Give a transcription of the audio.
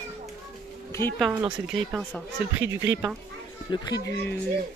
Grille-pain, non c'est le grille-pain ça. C'est le prix du grille-pain. Le prix du...